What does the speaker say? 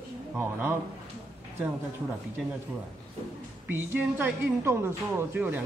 哦，然后这样再出来，笔尖再出来，笔尖在运动的时候只有两。